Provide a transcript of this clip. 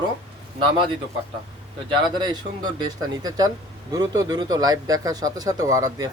নামাজি দোপাট্টা। তো যারা যারা এই সুন্দর ড্রেসটা নিতে চান, দ্রুত দ্রুত লাইভ দেখার সাথে সাথে অর্ডার দিয়ে।